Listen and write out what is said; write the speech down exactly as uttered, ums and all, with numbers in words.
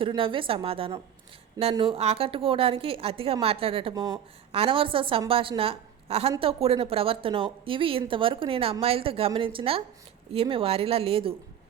చిరునవ్వే సమాధానం. నన్ను ఆకట్టుకోవడానికి అతిగా మాట్లాడటమో, అనవసర సంభాషణ, అహంతో కూడిన ప్రవర్తన ఇవి ఇంతవరకు నేను అమ్మాయిలతో గమనించిన ఈమె వారిలా లేదు.